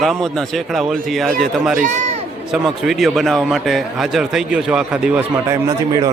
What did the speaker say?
રામોદના શેખડા હોલથી આજે તમારી સમક્ષ વિડીયો બનાવવા માટે હાજર થઈ ગયો છું. આખા દિવસમાં ટાઈમ નથી મળ્યો.